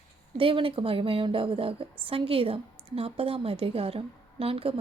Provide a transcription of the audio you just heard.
தேவனுக்கு மகிமை உண்டாவதாக. சங்கீதம் 40ஆம் அதிகாரம் 4.